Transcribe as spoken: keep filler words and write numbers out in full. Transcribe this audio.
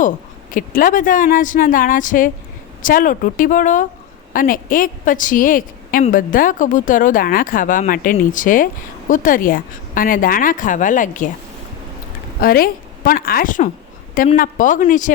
કેટલા બધા અનાજના દાણા છે! ચાલો, તૂટી પડો! અને એક પછી એક એમ બધા કબૂતરો દાણા ખાવા માટે નીચે ઉતર્યા અને દાણા ખાવા લાગ્યા. અરે, પણ આ શું? તેમના પગ નીચે.